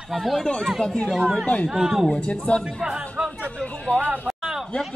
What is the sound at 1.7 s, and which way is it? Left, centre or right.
Speech, centre.